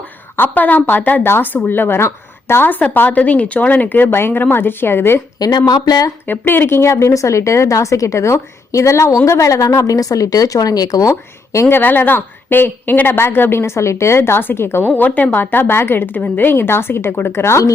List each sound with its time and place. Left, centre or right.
0.3 s a woman's voice: left
5.4 s speech: left
6.2 s a woman's voice: left
11.1 s a woman's voice: left
11.8 s a woman's voice: left